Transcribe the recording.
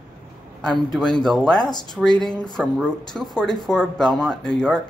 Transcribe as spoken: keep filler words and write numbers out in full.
I'm doing the last reading from Route two forty-four, Belmont, New York.